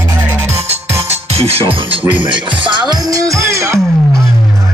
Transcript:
Sushovan Remix. Power Music.